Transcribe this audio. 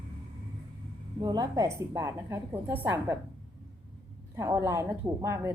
โลละ80 บาทนะคะ ทุกคนถ้าสั่งแบบ ทางออนไลน์นะถูกมากเลย